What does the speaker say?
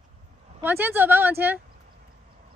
往前走吧，往前。